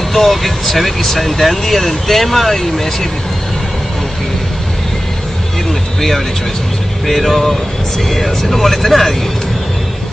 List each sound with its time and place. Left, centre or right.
0.1 s speech: centre
5.7 s music: centre
7.1 s speech: centre